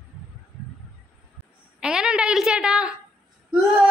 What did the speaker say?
എങ്ങനെയുണ്ട് അഖിൽ ചേട്ടാ?